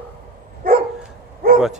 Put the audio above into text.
But